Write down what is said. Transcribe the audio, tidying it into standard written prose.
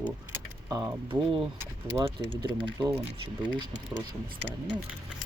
Або купувати відремонтовану чи беушну в хорошому стані. Ну,